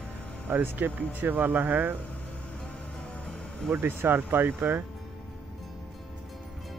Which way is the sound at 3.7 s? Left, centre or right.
Right.